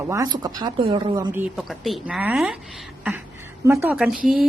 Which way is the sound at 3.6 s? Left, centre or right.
Centre.